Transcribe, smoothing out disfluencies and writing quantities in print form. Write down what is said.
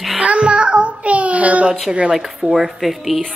Mama, open. Her blood sugar like 450.